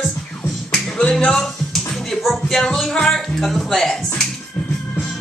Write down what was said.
You really know you get broke down really hard, come to class.